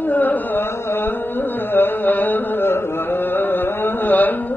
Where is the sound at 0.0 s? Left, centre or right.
Left.